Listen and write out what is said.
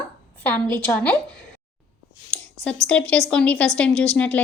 Family channel. Subscribe చేసుకోండి first time చూసినట్లయితే.